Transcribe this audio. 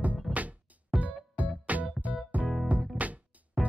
(no speech)